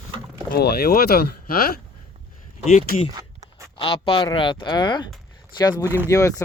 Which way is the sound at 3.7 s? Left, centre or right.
Left.